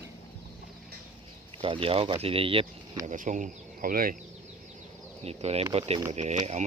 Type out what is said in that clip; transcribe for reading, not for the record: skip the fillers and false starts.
ก็เดี๋ยวก็สิได้เย็บแล้วก็ส่งเขาเลย นี่ตัวไหนบ่เต็มก็จะเอา